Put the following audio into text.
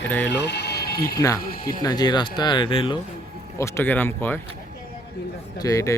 এটা হলো ইটনা, ইটনা যে রাস্তা, আর এটা হলো অষ্টগ্রাম কয়। তো এটা।